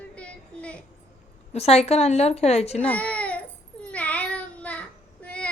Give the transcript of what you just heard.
देत नाही. सायकल आणल्यावर खेळायची ना. नाही मम्मा.